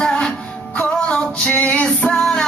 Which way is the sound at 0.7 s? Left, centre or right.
Left.